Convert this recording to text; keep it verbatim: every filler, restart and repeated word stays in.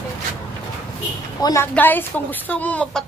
Una guys, kung gusto mo magpa